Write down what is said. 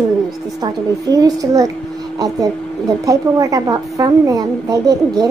This doctor refused to look at the paperwork I brought from them. They didn't get